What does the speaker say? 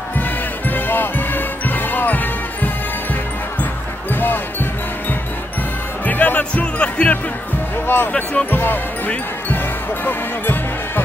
Les gars, même chose, on va reculer un peu. Laurent, Maximum. Laurent. Oui. Pourquoi vous n'avez pas?